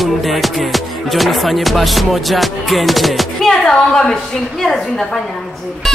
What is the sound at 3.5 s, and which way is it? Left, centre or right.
Music, centre.